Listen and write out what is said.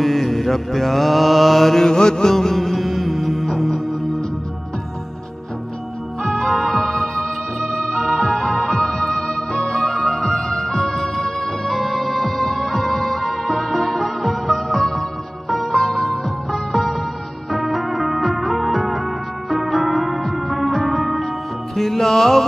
मेरा प्यार हो तुम। खिलाओ।